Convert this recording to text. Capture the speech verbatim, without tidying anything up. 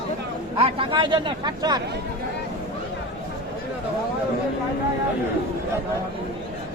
হ্যাঁ, টাকা জন্য ষাট ষাট।